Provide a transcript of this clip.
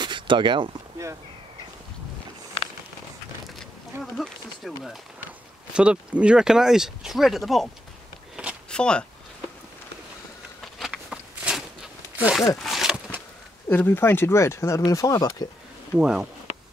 Dug out. Yeah. Oh, the hooks are still there. For the, you reckon that is? It's red at the bottom. Fire. Look there. It'll be painted red, and that would have been a fire bucket. Wow.